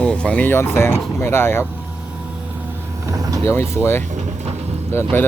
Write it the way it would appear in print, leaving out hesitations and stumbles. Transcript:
อ้ฝั่งนี้ย้อนแสงไม่ได้ครับ เดี๋ยวไม่สวย เดินไป